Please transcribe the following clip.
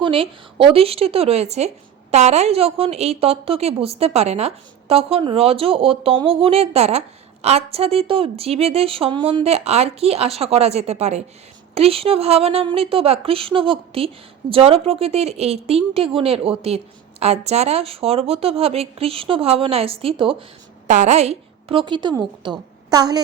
গুণে অধিষ্ঠিত রয়েছে, তারাই যখন এই তত্ত্বকে বুঝতে পারে না, তখন রজ ও তমগুণের দ্বারা আচ্ছাদিত জীবেদের সম্বন্ধে আর কি আশা করা যেতে পারে? কৃষ্ণ ভাবনামৃত বা কৃষ্ণ ভক্তি জড় প্রকৃতির এই তিনটে গুণের অতীত, আর যারা সর্বতোভাবে কৃষ্ণ ভাবনায় স্থিত তারাই প্রকৃত মুক্ত। তাহলে।